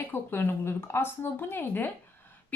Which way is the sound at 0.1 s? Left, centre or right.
Left.